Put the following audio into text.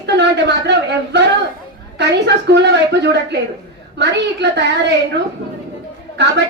అంటే మాత్రం ఎవ్వరు కనీసం స్కూళ్ళ వైపు చూడట్లేదు. మరి ఇట్లా తయారయ్యిండ్రు కాబట్టి.